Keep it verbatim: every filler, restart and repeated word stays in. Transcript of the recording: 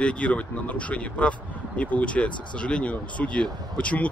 Реагировать на нарушение прав не получается. К сожалению, судьи почему-то.